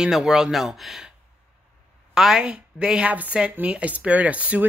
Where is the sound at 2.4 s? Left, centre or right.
Right.